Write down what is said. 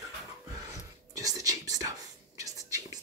Just the cheap stuff. Just the cheap stuff.